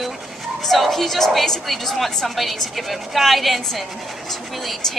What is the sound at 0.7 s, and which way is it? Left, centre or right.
Speech, centre.